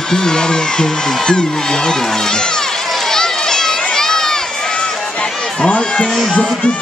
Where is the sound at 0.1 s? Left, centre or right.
Centre.